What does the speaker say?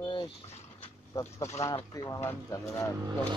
Wis tetep ora ngerti malah jan ora.